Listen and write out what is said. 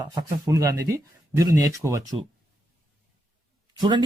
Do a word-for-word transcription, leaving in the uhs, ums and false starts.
Successful గా అనేది మీరు నేర్చుకోవచ్చు. చూడండి.